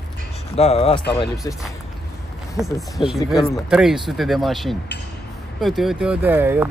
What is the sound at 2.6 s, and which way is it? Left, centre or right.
Speech, centre.